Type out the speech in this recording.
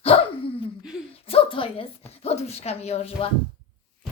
Co to jest? Poduszka mi ożyła.